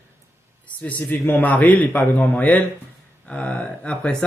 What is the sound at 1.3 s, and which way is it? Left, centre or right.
A man's voice, left.